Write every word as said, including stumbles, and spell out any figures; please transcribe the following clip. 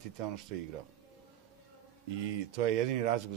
Ono što je igrao. I to je jedini razlog.